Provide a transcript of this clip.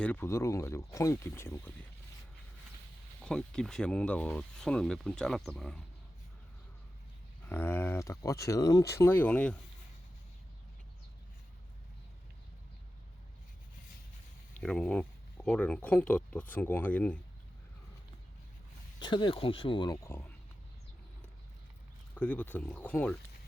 제일 부드러운 가지고 콩잎김치 해먹거든요. 콩잎김치 해먹는다고 손을 몇 번 잘랐더만. 아, 딱 꽃이 엄청나게 오네요. 여러분, 올해는 콩도 또 성공하겠네. 첫해 콩 심어놓고 그 뒤부터 뭐 콩을.